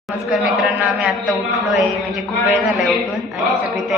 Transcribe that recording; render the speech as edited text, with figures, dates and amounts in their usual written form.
नमस्कार मित्रांनो, आम्ही आत्ता उठलो आहे, म्हणजे खूप वेळ झाला आहे उठून आणि सगळी.